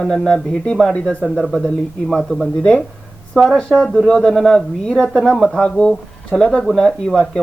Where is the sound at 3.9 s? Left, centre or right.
Centre.